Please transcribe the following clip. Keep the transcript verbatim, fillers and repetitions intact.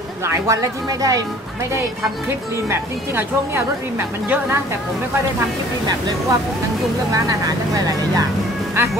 หลายวันแล้วที่ไม่ได้ไม่ได้ทำคลิป remap จริงๆอะช่วงเนี้ยรถ remap มันเยอะนะ แต่ผมไม่ค่อยได้ทำคลิป remap เลยเพราะว่าผมนั่งยุ่งเรื่องร้านอาหารเรื่องอะไรหลายๆอย่างอ่ะ